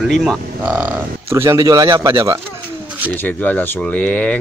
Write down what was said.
Terus yang dijualannya apa aja, Pak? Di situ ada suling.